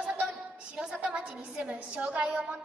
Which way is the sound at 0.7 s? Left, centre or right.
Right.